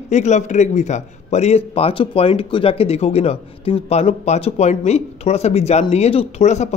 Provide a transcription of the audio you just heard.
एक love track भी था। पर ये पांचों पॉइंट को जाके देखोगे ना तो इन पांचों पॉइंट में ही थोड़ा सा भी जान नहीं है। जो थोड़ा सा।